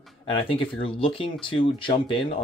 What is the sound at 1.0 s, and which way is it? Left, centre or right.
Speech, left.